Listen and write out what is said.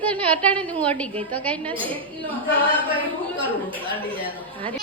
ને અટાણે જ હું અડી ગઈ તો કઈ નથી. શું કરવું? અડી જાય તો. હા.